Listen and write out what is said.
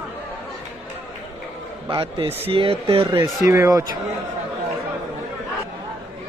Bate 7, recibe 8.